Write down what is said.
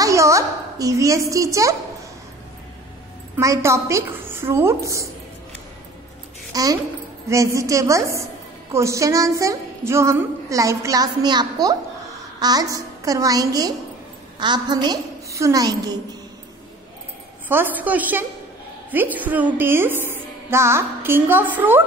Your EVS teacher. My topic fruits and vegetables question answer जो हम live class में आपको आज करवाएंगे, आप हमें सुनाएंगे। First question, which fruit is the king of fruit?